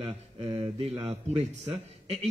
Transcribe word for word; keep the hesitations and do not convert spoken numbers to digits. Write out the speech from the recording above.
eh, della purezza, e